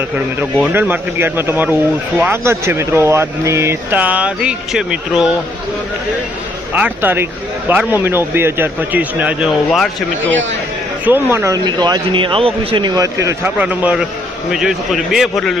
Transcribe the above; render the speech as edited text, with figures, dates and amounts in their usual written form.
ખેડૂત મિત્રો, ગોંડલ માર્કેટ યાર્ડમાં તમારું સ્વાગત છે. મિત્રો, આજની તારીખ છે મિત્રો 8 તારીખ, 12મો મહિનો 2025ને આજનો વાર છે મિત્રો સોમવારના. મિત્રો, આજની આવક વિશેની વાત કરીએ તો છાપરા નંબર તમે જોઈ શકો છો 2 ભરેલું.